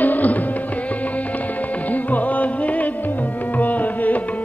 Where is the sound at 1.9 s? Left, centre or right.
Left.